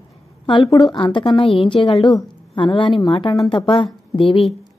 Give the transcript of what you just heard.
అల్పుడు అంతకన్నా ఏం చేయగలడు? అనరాని మాటాడడం తప్ప. దేవి.